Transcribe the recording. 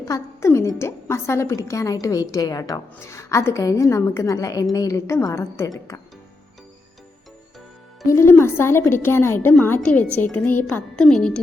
10 minute masala പിടിക്കാനായിട്ട് wait ചെയ്യാം കേട്ടോ. അത് കഴിഞ്ഞ് നമുക്ക് നല്ല എണ്ണയിലിട്ട് വറുത്തെടുക്കാം. മീനിൽ മസാല പിടിക്കാനായിട്ട് മാറ്റി വെച്ചേക്കുന്ന ഈ 10 മിനിറ്റിന്.